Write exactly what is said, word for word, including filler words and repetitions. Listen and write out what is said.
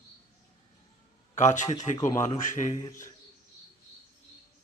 কাছে থেকো মানুষের।